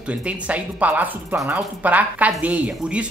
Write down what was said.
Ele tem de sair do Palácio do Planalto para cadeia. Por isso